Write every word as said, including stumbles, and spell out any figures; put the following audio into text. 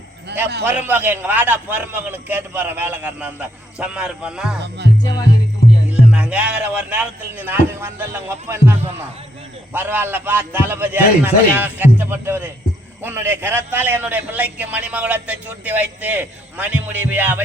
ஏ பொறம்போக, எங்க வாடா பொறம்போகன்னு கேட்டு போற வேலைக்காரனா இருந்தா சும்மா இருப்பானா? நிச்சயமாக இருக்க முடியாது. இல்ல, நான் கேக்குற ஒரு நேரத்துல நீ நாட்டுக்கு வந்தல்ல, உங்க அப்பா என்ன சொன்னான்? பரவாயில்லப்பா, தளபதி சரி, சரி. கஷ்டப்பட்டவர், உன்னுடைய கரத்தால் என்னுடைய பிள்ளைக்கு மணிமகுடத்தை சூட்டி வைத்து மணிமுடி விழாவை.